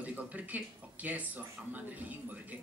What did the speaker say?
Dico perché ho chiesto a Madrelingua, perché